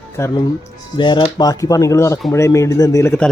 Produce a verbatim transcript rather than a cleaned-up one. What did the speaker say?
കാരണം വേറെ ബാക്കി പണികൾ നടക്കുമ്പോഴേ മേളിൽ നിന്ന് എന്തെങ്കിലുമൊക്കെ തല.